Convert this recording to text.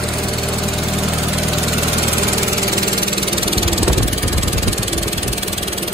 (no speech)